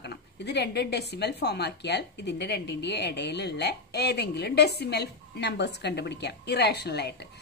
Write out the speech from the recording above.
ഇത് രണ്ട് decimal form ആക്കിയാൽ ഇതിന്റെ രണ്ടിന്റെയും ഇടയിലുള്ള ഏതെങ്കിലും ഡെസിമൽ നമ്പേഴ്സ് കണ്ടുപിടിക്കാം ഇറാഷണലായിട്ട്.